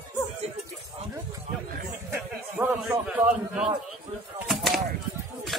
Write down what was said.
Let us stop starting tonight.